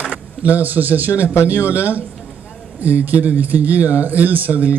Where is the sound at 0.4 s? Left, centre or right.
Right.